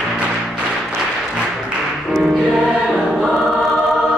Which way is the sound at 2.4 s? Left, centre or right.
Centre.